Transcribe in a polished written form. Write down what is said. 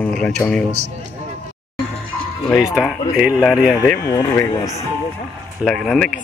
Rancho Amigos. Ahí está el área de borregos. La grande que